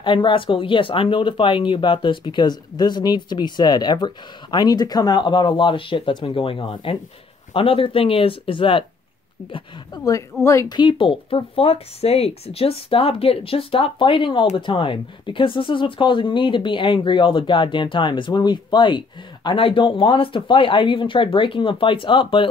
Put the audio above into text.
And Rascal, yes, I'm notifying you about this because this needs to be said. I need to come out about a lot of shit that's been going on. And another thing is that, like people, for fuck's sakes, just stop fighting all the time. Because this is what's causing me to be angry all the goddamn time, is when we fight. And I don't want us to fight. I've even tried breaking the fights up, but